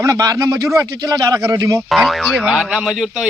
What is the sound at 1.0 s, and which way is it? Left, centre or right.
Speech, right.